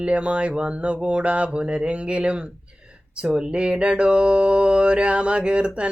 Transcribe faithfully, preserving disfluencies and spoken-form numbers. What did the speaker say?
തുല്യമായി വന്നുകൂടാ പുനരെങ്കിലും ചൊല്ലിടടോ രാമകീർത്തനം.